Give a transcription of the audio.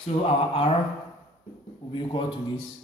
So our R will be equal to this.